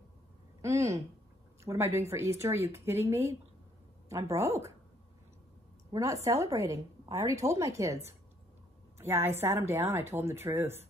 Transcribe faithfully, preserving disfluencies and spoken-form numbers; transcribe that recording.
Mm. What am I doing for Easter? Are you kidding me? I'm broke. We're not celebrating. I already told my kids. Yeah, I sat them down. I told them the truth.